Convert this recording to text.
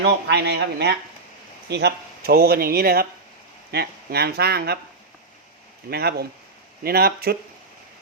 นอกภายในครับเห็นไหมฮะ นี่ครับโชว์กันอย่างนี้เลยครับ เนี่ยงานสร้างครับ เห็นไหมครับผม นี่นะครับชุด